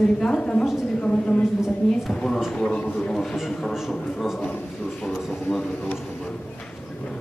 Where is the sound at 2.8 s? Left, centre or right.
Left.